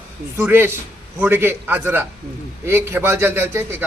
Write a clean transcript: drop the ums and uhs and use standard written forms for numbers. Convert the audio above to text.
सुरेश होडगे आजरा, एक हेबाळ जलद्याचे आहेत, एक.